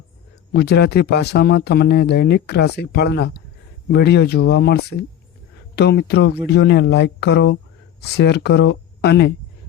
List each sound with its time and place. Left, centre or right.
0.5 s speech: left